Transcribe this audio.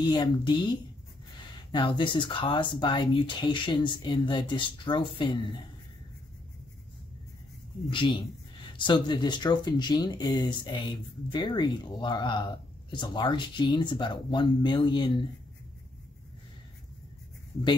DMD. Now, this is caused by mutations in the dystrophin gene. So the dystrophin gene is a very it's a large gene. It's about a 1 million base.